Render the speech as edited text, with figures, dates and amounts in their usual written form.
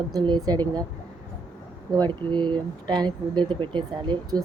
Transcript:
పొద్దున్న లేసాడు. ఇంకా వాడికి టానిక్ ఫుడ్ అయితే పెట్టేసాలి.